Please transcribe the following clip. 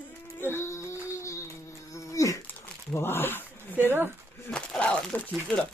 বাবা। সেরো। আরে আমার তো ছিঁড়ছে না।